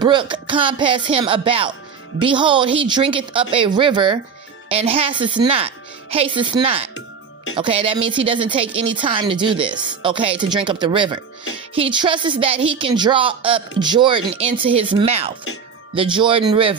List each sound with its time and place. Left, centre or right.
0.0 s speech: centre